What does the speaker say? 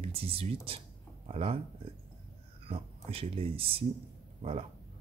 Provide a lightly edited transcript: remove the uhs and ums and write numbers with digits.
18. Voilà. Non, je l'ai ici. Voilà.